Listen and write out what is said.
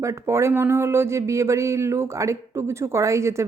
But পরে মনে হলো যে বিয়েবাড়ির লুক আরেকটু কিছু করাই যেতে।